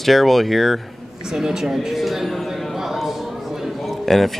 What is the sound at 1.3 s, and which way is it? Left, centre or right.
Speech, centre.